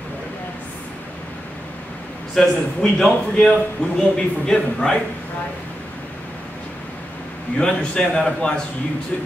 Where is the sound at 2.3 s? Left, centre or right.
Centre.